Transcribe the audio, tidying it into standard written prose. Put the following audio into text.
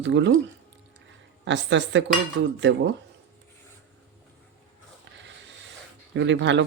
দুধগুলো আস্তে আস্তে করে দুধ দেব। এগুলি ভালো।